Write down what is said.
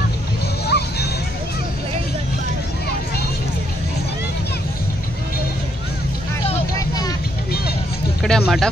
ఇక్కడే అన్నమాట.